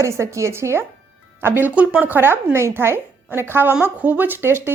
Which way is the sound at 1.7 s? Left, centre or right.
Right.